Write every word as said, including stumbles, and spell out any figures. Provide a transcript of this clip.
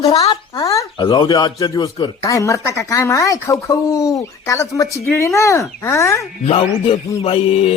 घरात हा? जाऊ दे, आजच्या दिवस कर. काय मरता का काय माय, खाऊ खाऊ कालच मच्छी गिळली ना हा? जाऊ दे सुनबाई.